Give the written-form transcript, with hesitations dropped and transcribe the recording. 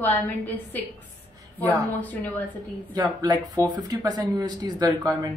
Requirement is 6 for most universities. Yeah, like for 50% universities the requirement.